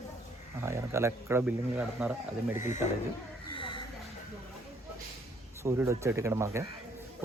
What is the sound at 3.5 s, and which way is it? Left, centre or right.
Music, centre.